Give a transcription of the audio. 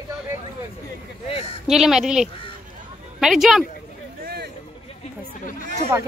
ये ले मैरी, ले मैरी जंप।